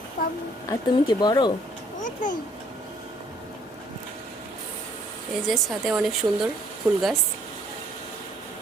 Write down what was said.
আর তুমি কি বড়? এই যে ছাদে অনেক সুন্দর ফুল গাছ।